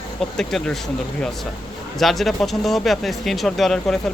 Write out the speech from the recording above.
প্রত্যেকটা ড্রেস সুন্দর ভিউয়ার্সরা। যার যেটা পছন্দ হবে আপনি স্ক্রিনশট দিয়ে অর্ডার করে ফেলবেন।